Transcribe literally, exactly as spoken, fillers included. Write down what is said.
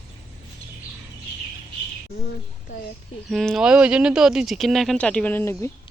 হুম, ওই ওই জন্য তো অতি চিকেন না এখন চাটি বানিয়ে নাকবি।